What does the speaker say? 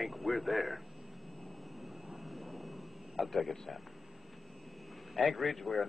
We're there. I'll take it, Sam. Anchorage, we are.